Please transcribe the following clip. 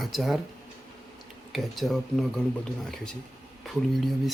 આચાર, કેચઅપનો ઘણું બધું નાખ્યું છે. ફૂલ વીડિયો બી.